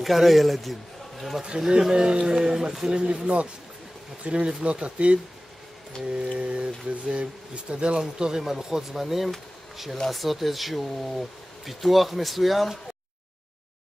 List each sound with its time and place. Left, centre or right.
0.0 s speech: centre
1.8 s speech: centre
8.0 s speech: centre